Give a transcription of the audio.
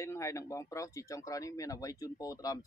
ហើយនឹងបងប្រុសជាចុងក្រោយនេះមានអ្វីជូនពរទៅដល់?